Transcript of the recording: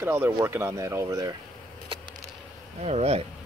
Look at all they're working on that over there. All right.